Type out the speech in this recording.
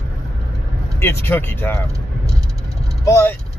It's cookie time. But